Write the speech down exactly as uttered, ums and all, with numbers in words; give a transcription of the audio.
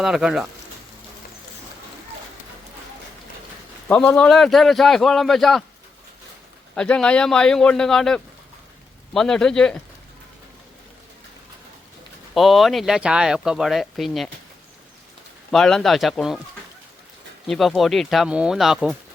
നടക്കണ്ട. അപ്പം വന്നോളെ, എടുത്തേരെ ചായക്ക് വെള്ളം വെച്ചാ. അച്ഛൻ കയ്യ മയും കൊണ്ടുങ്ങാണ്ട് വന്നിട്ട് ഇജ്ജ് ഓനില്ല ചായ ഒക്കെ ഇവിടെ. പിന്നെ വെള്ളം തളിച്ചക്കണു. ഇനിയിപ്പോൾ പൊടി ഇട്ടാൽ മൂന്നാക്കും.